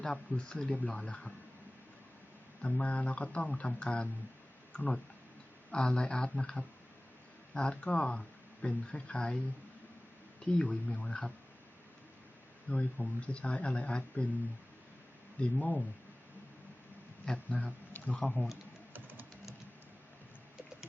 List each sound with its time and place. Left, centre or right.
0.0 s speech: left
0.7 s speech: left
2.6 s speech: left
10.4 s speech: left
12.6 s speech: left
15.4 s speech: left
17.3 s speech: left
18.9 s music: right